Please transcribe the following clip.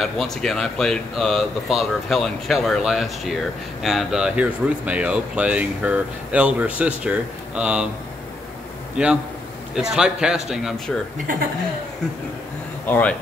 Once again, I played the father of Helen Keller last year, and here's Ruth Mayo playing her elder sister. Yeah, it's typecasting, I'm sure. All right.